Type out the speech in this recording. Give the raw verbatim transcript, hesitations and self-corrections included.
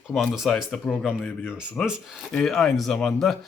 Kumanda sayesinde programlayabiliyorsunuz. E, aynı zamanda.